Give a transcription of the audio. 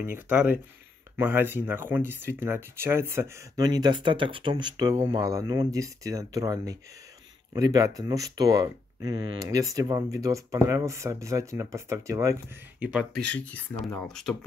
Нектары в магазинах. Он действительно отличается, но недостаток в том, что его мало. Но он действительно натуральный. Ребята, ну что, если вам видос понравился, обязательно поставьте лайк и подпишитесь на канал, чтобы